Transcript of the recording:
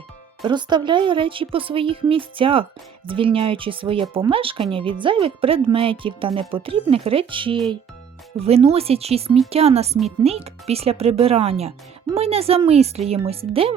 Розставляє речі по своїх місцях, звільняючи своє помешкання від зайвих предметів та непотрібних речей. Виносячи сміття на смітник після прибирання, ми не замислюємось, де